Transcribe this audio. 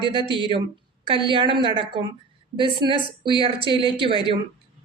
തീരും. കല്യാണം നടക്കും. ബിസിനസ് ഉയർച്ചയിലേക്ക് വരും.